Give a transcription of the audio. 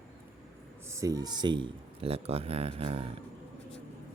44 และก็55